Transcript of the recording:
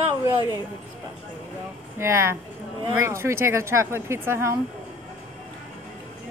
Not really anything special, you know? Yeah. Yeah. Should we take a chocolate pizza home?